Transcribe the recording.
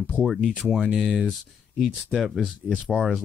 Important each one is, each step is as far as.